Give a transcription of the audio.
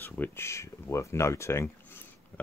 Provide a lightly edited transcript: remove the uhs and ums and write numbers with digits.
Which worth noting.